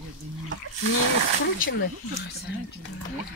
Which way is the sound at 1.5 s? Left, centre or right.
Left.